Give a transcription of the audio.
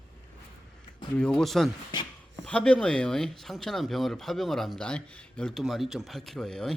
그리고 요것은 파병어예요. 상처난 병어를 파병어로 합니다. 12마리 2.8kg예요.